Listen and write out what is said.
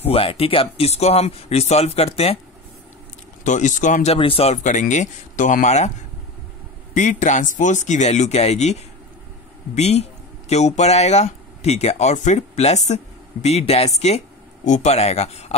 हुआ है, ठीक है। अब इसको हम रिसॉल्व करते हैं, तो इसको हम जब रिसॉल्व करेंगे तो हमारा P transpose की वैल्यू क्या आएगी, B के ऊपर आएगा, ठीक है, और फिर plus B dash के ऊपर आएगा।